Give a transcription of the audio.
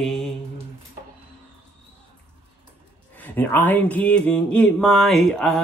And I am giving it my